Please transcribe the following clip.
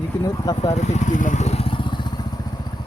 ഇരിക്കുന്നു, കസാര സെറ്റ് ചെയ്യുന്നുണ്ട്.